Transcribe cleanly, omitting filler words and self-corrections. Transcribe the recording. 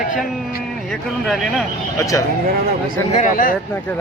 Action हे करून राहिले ना. धनगराला प्रयत्न केला.